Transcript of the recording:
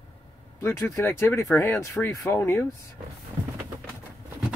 Bluetooth connectivity for hands-free phone use.